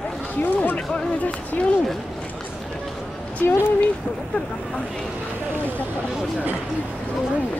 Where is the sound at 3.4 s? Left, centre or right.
Left.